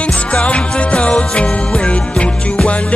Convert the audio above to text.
Come to those who wait, don't you wonder?